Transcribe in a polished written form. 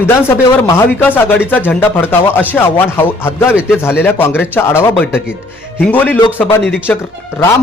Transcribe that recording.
विधानसभेवर महाविकास आघाडीचा झेंडा फडकावा असे आवाहन हदगाव येथे झालेल्या काँग्रेसच्या आढावा बैठकीत हिंगोली लोकसभा निरीक्षक राम.